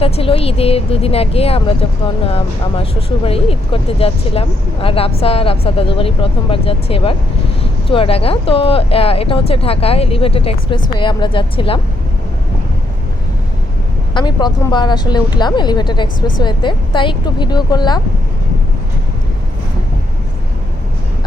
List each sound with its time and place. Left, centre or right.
0.0 s speech: left
14.1 s a woman's voice: centre